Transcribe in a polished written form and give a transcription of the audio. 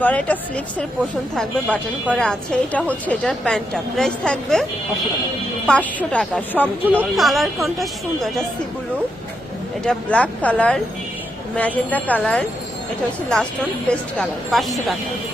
এটা স্লিভসের পোর্শন থাকবে, বাটন করা আছে। এটা হচ্ছে এটার প্যান্টটা, প্রাইস থাকবে 500 টাকা। সবগুলো কালার কন্ট্রাস্ট সুন্দর। এটা সি ব্লু, এটা black colour, magenta colour, এটা হচ্ছে last one paste colour, 500 টাকা।